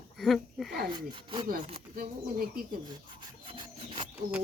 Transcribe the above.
পারবি, কি করবো? ও।